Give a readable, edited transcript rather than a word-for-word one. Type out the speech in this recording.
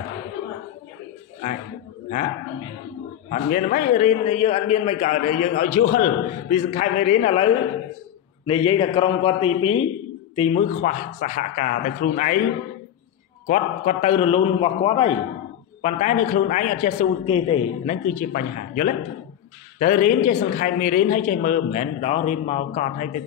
អាចហ៎អត់មានមិនរៀនយើងអត់មានមិនកើតយើងឲ្យយល់ពីសង្ខេបមេរៀនឥឡូវនិយាយថាក្រុមគាត់ទី2ទី1ខ្វះសហការតែខ្លួនឯងគាត់ទៅរលូនរបស់គាត់ហើយប៉ុន្តែនៅខ្លួនឯងអត់ចេះស៊ូគេទេហ្នឹងគឺជាបញ្ហាយល់ទេទៅរៀនចេះសង្ខេបមេរៀនហើយចេះមើលមិនមែនដល់រៀនមកកត់ហើយទៅ។